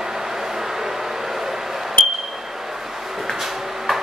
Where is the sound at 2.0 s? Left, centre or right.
Centre.